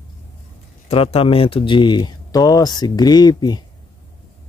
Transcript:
Tratamento de tosse, gripe.